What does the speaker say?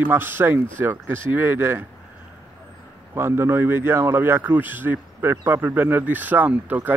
Massenzio che si vede quando noi vediamo la Via Crucis per Papa Venerdì Santo.